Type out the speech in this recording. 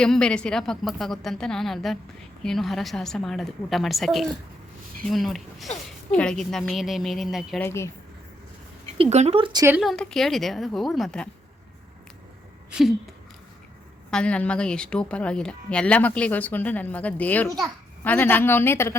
ಕೆಮ್ಮು ಬೇರೆ ಸಿರಪ್ ಹಾಕ್ಬೇಕಾಗುತ್ತಂತ ನಾನು ಅರ್ಧ ಏನೇನೋ ಹರಸಾಹಸ ಮಾಡೋದು ಊಟ ಮಾಡ್ಸೋಕ್ಕೆ. ಇವನು ನೋಡಿ, ಕೆಳಗಿಂದ ಮೇಲೆ, ಮೇಲಿಂದ ಕೆಳಗೆ. ಈ ಗಂಡು ಹುಡುಗ್ರು ಚೆಲ್ಲು ಅಂತ ಕೇಳಿದೆ, ಅದು ಹೌದು ಮಾತ್ರ. ಆದರೆ ನನ್ನ ಮಗ ಎಷ್ಟೋ ಪರವಾಗಿಲ್ಲ. ಎಲ್ಲ ಮಕ್ಳಿಗೆ ಹೋಲ್ಸ್ಕೊಂಡ್ರೆ ನನ್ನ ಮಗ ದೇವರು. ಆದರೆ ನಂಗೆ ಅವನ್ನೇ ತರ್ಕೊಂಡು.